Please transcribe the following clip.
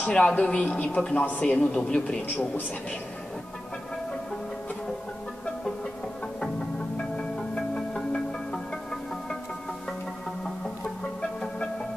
Radovi ipak nose jednu dublju priču u sebi.